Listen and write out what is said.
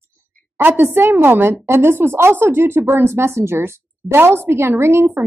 At the same moment, and this was also due to Burns' messengers, bells began ringing for